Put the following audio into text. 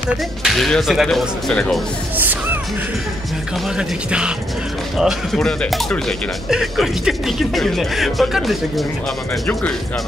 で背中を押す。背中を押す。仲間ができた。これはね、一人じゃいけない。これ一人でいけないよね。わかるでしょ、あのね、よく。